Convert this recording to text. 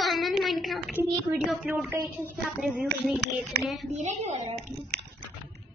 मैंने माइनक्राफ्ट के लिए एक वीडियो अपलोड करी थी, उसमें आपने व्यूज नहीं दिए थे। धीरे क्यों हो रहा है?